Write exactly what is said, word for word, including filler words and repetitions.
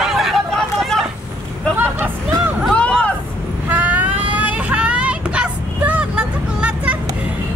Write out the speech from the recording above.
म कसलो? हाय हाय, कस्तो लचक लचक।